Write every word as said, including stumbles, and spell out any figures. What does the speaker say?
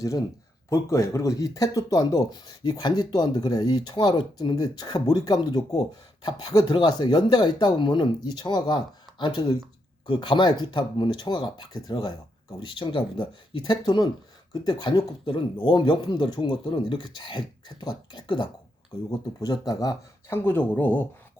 볼 거예요. 그리고 이 태토 또한도 이 관지 또한도 그래. 이 청화로 뜨는데 참 몰입감도 좋고 다 박아 들어갔어요. 연대가 있다 보면은 이 청화가 안쳐도 그 가마에 굽다 보면은 청화가 밖에 들어가요. 그러니까 우리 시청자분들 이 태토는 그때 관용급들은 너무 명품들 좋은 것들은 이렇게 잘 태토가 깨끗하고, 그러니까 이것도 보셨다가 참고적으로.